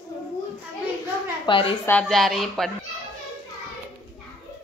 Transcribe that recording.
परी साहब जा रही है पढ़ने।